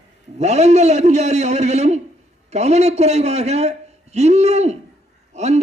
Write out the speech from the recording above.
வழங்கல் அதிகாரி அவர்களும் கவனக்குறைவாக இன்னும் அந்த